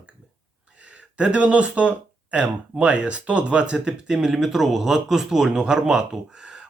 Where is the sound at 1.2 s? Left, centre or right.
Right.